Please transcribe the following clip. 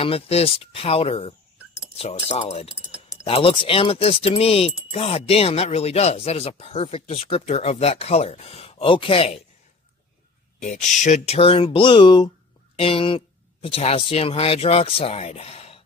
Amethyst powder. So a solid. That looks amethyst to me. God damn, that really does. That is a perfect descriptor of that color. Okay. It should turn blue in potassium hydroxide.